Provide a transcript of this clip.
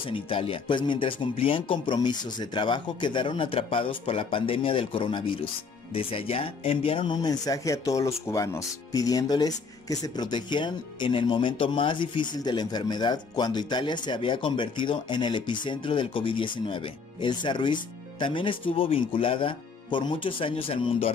En Italia, pues mientras cumplían compromisos de trabajo quedaron atrapados por la pandemia del coronavirus. Desde allá enviaron un mensaje a todos los cubanos, pidiéndoles que se protegieran en el momento más difícil de la enfermedad, cuando Italia se había convertido en el epicentro del COVID-19. Elsa Ruiz también estuvo vinculada por muchos años al mundo.